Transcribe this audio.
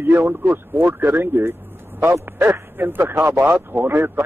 ये उनको सपोर्ट करेंगे। अब इंतखाबात होने तक।